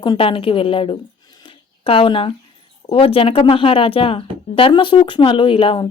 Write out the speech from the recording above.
వైకుంఠానికి వెళ్ళాడు. కావున ఓ జనక మహారాజా, ధర్మ సూక్ష్మాలు ఇలా ఉంటాయి.